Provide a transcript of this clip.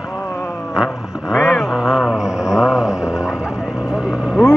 Fail.